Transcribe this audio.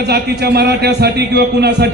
जातीच्या मराठ्यासाठी किंवा कुणासाठी.